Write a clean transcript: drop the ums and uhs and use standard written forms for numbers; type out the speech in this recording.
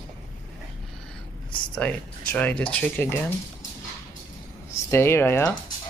Let's try the trick again. Stay, Raya.